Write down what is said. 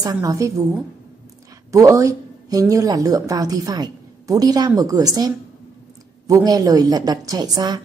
Sang nói với Vú. Vú ơi, hình như là Lượm vào thì phải, Vú đi ra mở cửa xem. Vú nghe lời lật đật chạy ra.